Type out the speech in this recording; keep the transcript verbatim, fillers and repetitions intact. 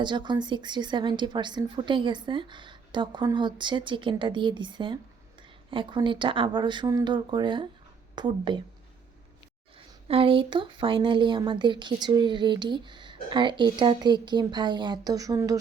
যখন sixty seventy percent ফুটে গেছে তখন হচ্ছে চিকেনটা দিয়ে দিছে। এখন এটা আবারও সুন্দর করে ফুটবে। আর এই তো ফাইনালি আমাদের খিচুড়ি রেডি। আর এটা থেকে ভাই এত সুন্দর।